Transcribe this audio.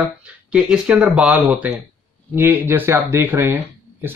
कि इसके अंदर बाल होते हैं, ये जैसे आप देख रहे हैं।